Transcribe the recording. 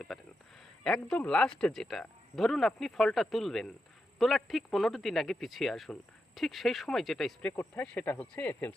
পারেন। একদম লাস্টে যেটা, ধরুন আপনি ফলটা তুলবেন, তোলার ঠিক 15 দিন আগে পিছিয়ে আসুন, ঠিক সেই সময় যেটা স্প্রে করতে হয় সেটা হচ্ছে FM।